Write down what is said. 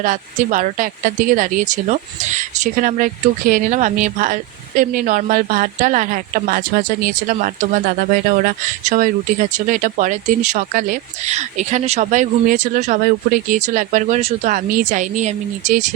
রাত্রি 12টা 1টার দিকে দাঁড়িয়েছিল। সেখানে আমরা একটু খেয়ে নিলাম। আমি এমনি নর্মাল ভাত ডাল আর হ্যাঁ একটা মাছ ভাজা নিয়েছিলাম। আর তোমার দাদাভাইরা ওরা সবাই রুটি খাচ্ছিলো। এটা পরের দিন সকালে। এখানে সবাই ঘুমিয়েছিল, সবাই উপরে গিয়েছিলো একবার করে, শুধু আমিই যাইনি, আমি নিচেই ছিলাম।